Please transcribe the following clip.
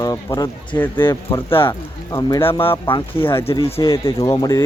પરત છે તે ફરતા મેળામાં પાંખી હાજરી છે તે જોવા મળી રહી.